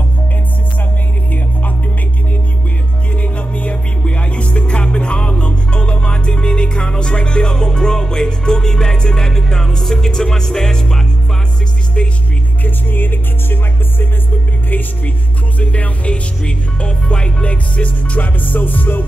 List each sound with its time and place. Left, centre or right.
3.2 s music: left; by 11.0 s centre
12.6 s music: left
15.6 s music: left